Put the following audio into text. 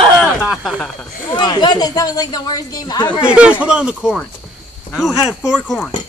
Oh my goodness, that was like the worst game ever. Okay, who's holding on to the corn? Who had 4 corn?